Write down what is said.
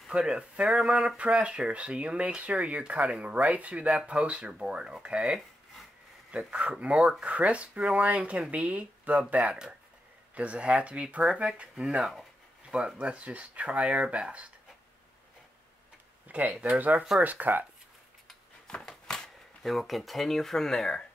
Put a fair amount of pressure so you make sure you're cutting right through that posterboard, okay? The more crisp your line can be, the better. Does it have to be perfect? No. But let's just try our best. Okay, there's our first cut. And we'll continue from there.